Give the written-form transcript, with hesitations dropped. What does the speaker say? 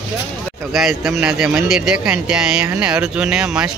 તો ગાઈઝ, તમને જે મંદિર દેખાય ને ત્યાં અહીંયા ને અર્જુને.